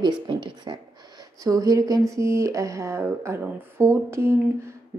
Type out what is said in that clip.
IbisPaint X app. So here you can see I have around 14